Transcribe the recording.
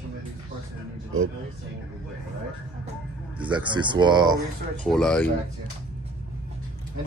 Hop. Des accessoires, Proline.